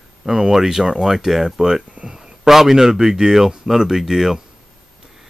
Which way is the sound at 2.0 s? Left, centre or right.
Centre.